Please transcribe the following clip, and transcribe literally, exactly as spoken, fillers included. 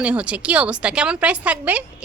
মনে হচ্ছে। কি অবস্থা, কেমন প্রাইস থাকবে?